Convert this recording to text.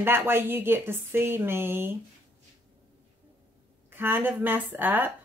That way you get to see me kind of mess up.